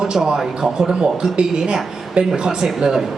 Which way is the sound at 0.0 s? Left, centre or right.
Centre.